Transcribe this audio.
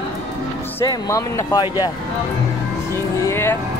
Same ما منه فايدة. See here.